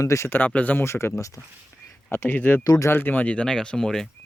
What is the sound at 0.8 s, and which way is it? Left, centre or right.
Speech, left.